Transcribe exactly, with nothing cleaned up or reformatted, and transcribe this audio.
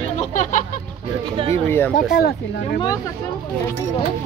Y el convivio ya empezó.